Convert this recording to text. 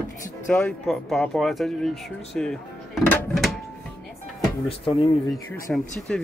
Petite taille par rapport à la taille du véhicule, c'est ou le standing du véhicule, c'est un petit.